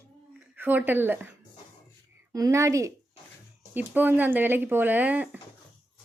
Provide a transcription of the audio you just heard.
ஹோட்டலில். முன்னாடி, இப்போ வந்து அந்த வேலைக்கு போகல.